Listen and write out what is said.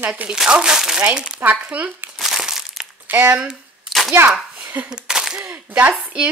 Natürlich auch noch reinpacken. Ja, das